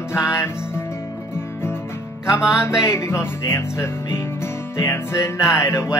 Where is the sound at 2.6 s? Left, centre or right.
Left.